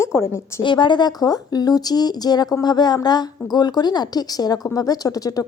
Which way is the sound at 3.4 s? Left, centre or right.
Left.